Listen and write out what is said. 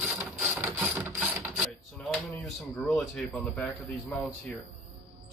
Alright, so now I'm going to use some Gorilla Tape on the back of these mounts here.